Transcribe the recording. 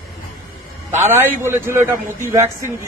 তারাই বলেছিল এটা মোদি ভ্যাকসিন।